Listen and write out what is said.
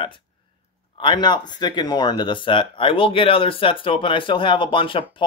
I'm not sticking more into the set. I will get other sets to open. I still have a bunch of